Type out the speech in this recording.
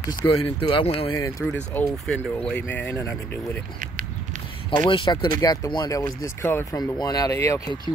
Just go ahead and threw. I went ahead and threw this old fender away, man. Ain't nothing I can do with it. I wish I could have got the one that was this color from the one out of LKQ